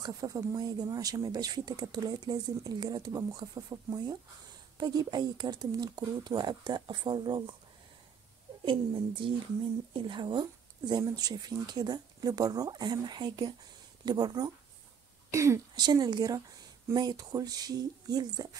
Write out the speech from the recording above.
مخففة بمية يا جماعة عشان ما يبقاش فيه تكتلات، لازم الجرة تبقى مخففة بمية. بجيب اي كارت من الكروت وابدأ أفرغ المنديل من الهواء زي ما أنتم شايفين كده لبره. اهم حاجة لبره عشان الجرة ما يدخلش يلزق.